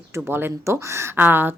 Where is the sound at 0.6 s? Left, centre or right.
Right.